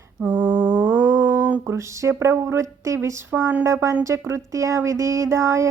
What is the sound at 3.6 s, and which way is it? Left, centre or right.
Speech, right.